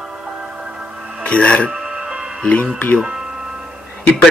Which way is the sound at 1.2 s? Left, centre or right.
Left.